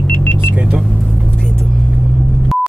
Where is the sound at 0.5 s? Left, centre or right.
Right.